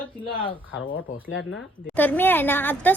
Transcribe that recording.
तिला खारवा ठोसल्यात ना. तर मी आहे ना आता.